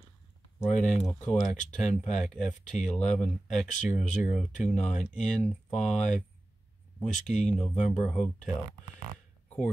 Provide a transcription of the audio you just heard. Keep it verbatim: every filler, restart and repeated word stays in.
Right angle coax ten pack F T eleven X zero zero two nine N five Whiskey November Hotel. Core.